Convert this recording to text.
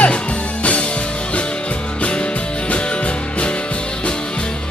(no speech)